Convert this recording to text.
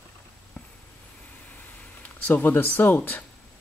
So for the salt,